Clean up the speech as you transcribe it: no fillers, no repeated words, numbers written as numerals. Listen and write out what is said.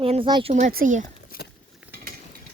Я не знаю, чому це є.